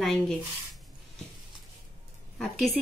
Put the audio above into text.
बनाएंगे। आप किसी